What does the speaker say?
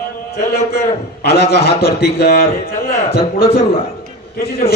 चल लवकर. आला का हात वरती कर. चल ना. चल पुढे चल ना. तुझी.